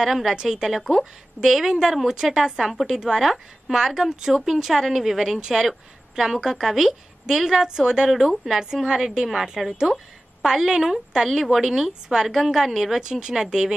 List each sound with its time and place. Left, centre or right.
0.0 s a woman's voice: centre
8.5 s speech: centre
8.8 s a woman's voice: centre